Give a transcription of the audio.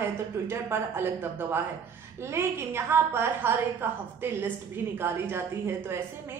है तो ट्विटर पर अलग दबदबा है, लेकिन यहाँ पर हर एक हफ्ते लिस्ट भी निकाली जाती है। तो ऐसे में।